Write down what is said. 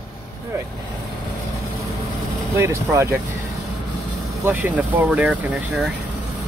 All right, latest project, flushing the forward air conditioner.